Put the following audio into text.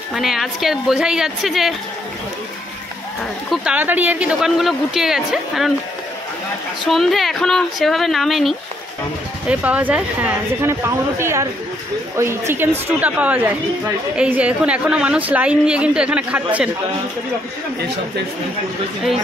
মানে আজকে বোঝাই যাচ্ছে যে খুব তাড়াতাড়ি আর কি দোকানগুলো গুটিয়ে গেছে, কারণ সন্ধে এখনও সেভাবে নামেনি। এই পাওয়া যায়, হ্যাঁ, যেখানে পাউরুটি আর ওই চিকেন স্টুটা পাওয়া যায়। এই যে এখন এখনও মানুষ লাইন দিয়ে কিন্তু এখানে খাচ্ছেন। এই।